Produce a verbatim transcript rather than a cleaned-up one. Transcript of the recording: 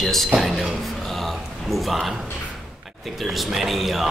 Just kind of uh, move on. I think there's many. Uh,